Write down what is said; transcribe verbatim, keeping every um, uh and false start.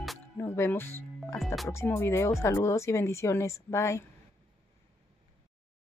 Nos vemos hasta el próximo video. Saludos y bendiciones. Bye.